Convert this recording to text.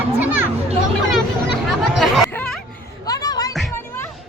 না, তখন আমি মনে হাঁপাতে। ও না, হয়নি, মণিমা।